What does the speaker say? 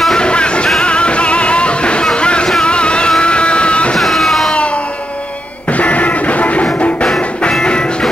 The questions on, the questions.